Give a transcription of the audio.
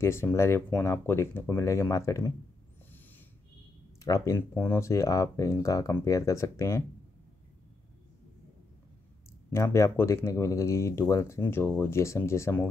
के सिमिलर ये फ़ोन आपको देखने को मिलेंगे मार्केट में। आप इन फ़ोनों से आप इनका कंपेयर कर सकते हैं। यहाँ पे आपको देखने को मिलेगी डुअल सिम जो GSM हो।